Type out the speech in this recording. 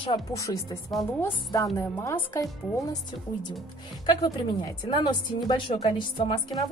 Пушистость волос с данной маской полностью уйдет. Как вы применяете? Наносите небольшое количество маски на